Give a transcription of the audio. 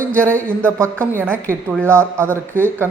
கலைஞரே இந்த பக்கம் என கேட்டுள்ளார். அதற்கு.